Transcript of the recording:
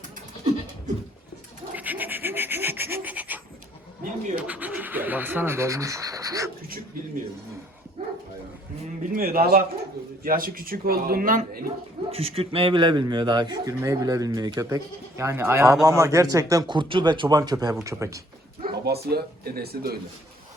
Bilmiyor. Küçük ya. Baksana dolmuş. Küçük bilmiyor. Hayvan. Bilmiyor daha bak. Yaşı küçük olduğundan küşkürtmeyi bile bilmiyor daha küşkürmeyi bile bilmiyor köpek. Yani ayağını Abi ama gerçekten kurtçu ve çoban köpeği bu köpek. Babası da dedesi de öyle.